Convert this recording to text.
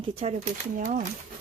기차를 보시면.